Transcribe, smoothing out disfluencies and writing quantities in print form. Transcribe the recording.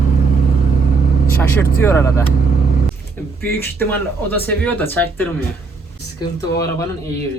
Şaşırtıyor arada. Büyük ihtimal o da seviyor da çaktırmıyor. Sıkıntı o arabanın air'i.